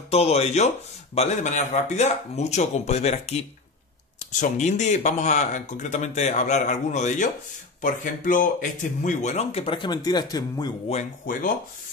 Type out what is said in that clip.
Todo ello, ¿vale? De manera rápida. Mucho, como podéis ver aquí, son indie. Vamos a concretamente hablar alguno de ellos. Por ejemplo, este es muy bueno, aunque parezca mentira, este es muy buen juego.